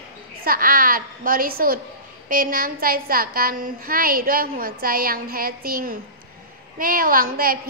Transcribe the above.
สะอาดบริสุทธิ์ เป็นน้ำใจจากการให้ด้วยหัวใจอย่างแท้จริง แม่หวังแต่